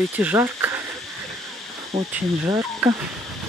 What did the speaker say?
Идти жарко, очень жарко.